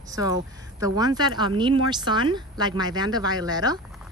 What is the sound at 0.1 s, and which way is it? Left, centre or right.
Speech, centre.